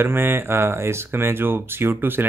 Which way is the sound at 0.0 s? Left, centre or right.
Right.